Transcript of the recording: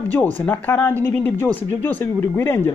Byose na karande n'ibindi byose, ibyo byose biburirwa irengero.